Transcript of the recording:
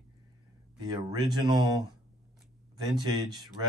The original vintage